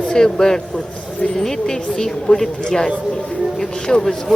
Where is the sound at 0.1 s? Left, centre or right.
Centre.